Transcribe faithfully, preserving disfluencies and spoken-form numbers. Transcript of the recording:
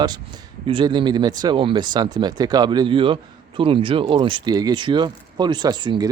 yüz elli milimetre on beş santime tekabül ediyor. Turuncu, orange diye geçiyor. Polisaç süngeri.